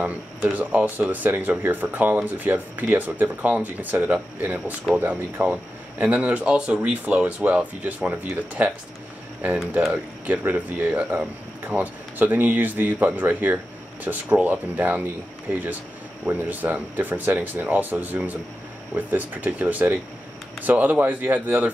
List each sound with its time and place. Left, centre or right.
0.4 s speech: right
10.2 s speech: right
16.3 s speech: right